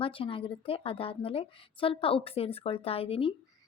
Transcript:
ಚೆನ್ನಾಗಿರುತ್ತೆ. ಅದಾದಮೇಲೆ ಸ್ವಲ್ಪ ಉಪ್ಪು ಸೇರಿಸ್ಕೊಳ್ತಾ ಇದ್ದೀನಿ.